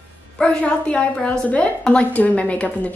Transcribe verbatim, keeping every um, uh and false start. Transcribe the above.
Brush out the eyebrows a bit. I'm like doing my makeup in the